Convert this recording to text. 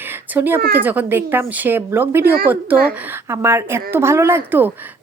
সোনিয়া আপুকে যখন দেখতাম সে ব্লগ ভিডিও করতো, আমার এত ভালো লাগতো।